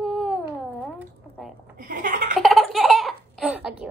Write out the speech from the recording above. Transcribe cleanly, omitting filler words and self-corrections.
Okay.